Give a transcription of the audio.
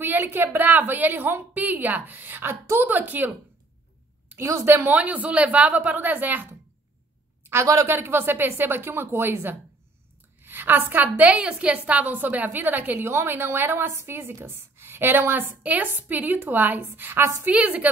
E ele quebrava, e ele rompia a tudo aquilo. E os demônios o levavam para o deserto. Agora eu quero que você perceba aqui uma coisa. As cadeias que estavam sobre a vida daquele homem não eram as físicas, eram as espirituais. As físicas